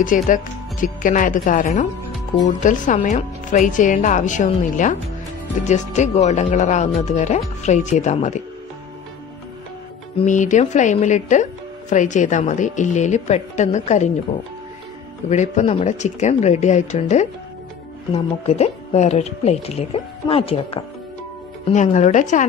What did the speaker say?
ചെയ്ത ചിക്കനായത് കാരണം കൂടുതൽ സമയം ഫ്രൈ ചെയ്യേണ്ട ആവശ്യമൊന്നുമില്ല. ഇത് just golden colour ആവുന്നത് വരെ ഫ്രൈ ചെയ്താൽ മതി. മീഡിയം ഫ്ലെയിമിലിട്ട് ഫ്രൈ ചെയ്താൽ മതി, ഇല്ലെങ്കിൽ പെട്ടെന്ന് കരിഞ്ഞു പോകും. ഇവിടെ ഇപ്പോൾ നമ്മുടെ ചിക്കൻ റെഡി ആയിട്ടുണ്ട്. നമുക്കിത് വേറൊരു പ്ലേറ്റിലേക്ക് മാറ്റി വെക്കാം. ഞങ്ങളുടെ ചാനൽ